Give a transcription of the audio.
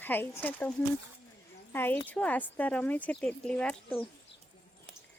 ખાય છે. તો હું આવી છું, આસ્તા રમે છે તેટલી વાર તો.